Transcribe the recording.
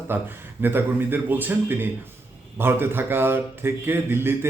তার নেতাকর্মীদের বলছেন তিনি ভারতে থাকা থেকে দিল্লিতে।